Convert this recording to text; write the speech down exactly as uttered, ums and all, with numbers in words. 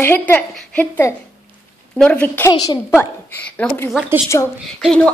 Hit the hit the notification button. And I hope you like this show, because you know.